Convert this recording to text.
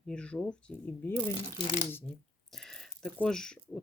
І жовті, і біленькі, різні. Також.